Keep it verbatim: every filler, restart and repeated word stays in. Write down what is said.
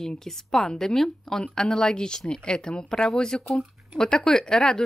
С пандами. Он аналогичный этому паровозику. Вот такой радужный.